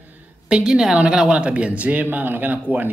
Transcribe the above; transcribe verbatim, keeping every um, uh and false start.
Pengine anaonekana kuwa na tabia njema, anaonekana kuwa ni.